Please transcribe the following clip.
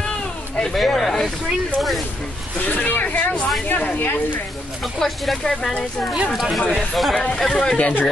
Hey, It's green and orange. Look at your hair long, you have dandruff. Of course, dude, I carry mayonnaise and you have dandruff. Dandruff.